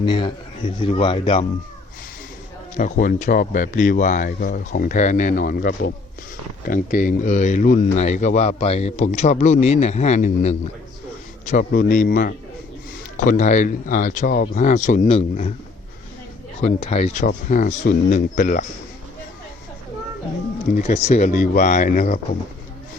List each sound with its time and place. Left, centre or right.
0.0 s speech: centre
2.7 s speech: left
16.6 s speech: left
20.7 s speech: left